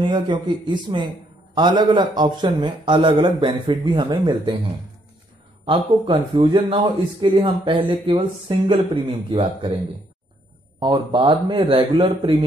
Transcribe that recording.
क्योंकि इसमें अलग अलग ऑप्शन में अलग अलग बेनिफिट भी हमें मिलते हैं। आपको कंफ्यूजन ना हो इसके लिए हम पहले केवल सिंगल प्रीमियम की बात करेंगे और बाद में रेगुलर प्रीमियम।